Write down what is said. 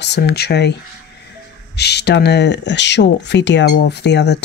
Blossom tree. She done a short video of the other